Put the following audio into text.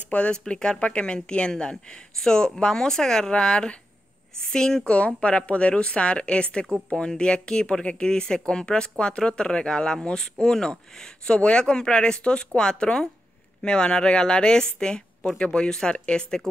Puedo explicar para que me entiendan. So, vamos a agarrar 5 para poder usar este cupón de aquí, porque aquí dice: compras 4, te regalamos uno. So, voy a comprar estos 4, me van a regalar este, porque voy a usar este cupón.